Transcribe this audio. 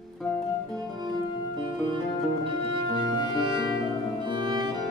(no speech)